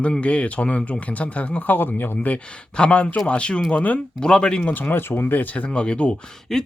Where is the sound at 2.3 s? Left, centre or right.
Left.